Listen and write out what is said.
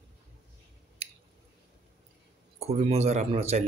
খুবই মজার, আপনারা চাইলে।